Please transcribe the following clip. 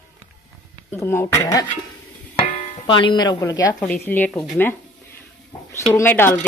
धुआं उठ रहा है, पानी मेरा उबल गया, थोड़ी सी लेट होगी मैं, शुरू में डाल।